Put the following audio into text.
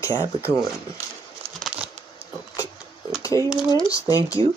Capricorn. Okay, universe, thank you.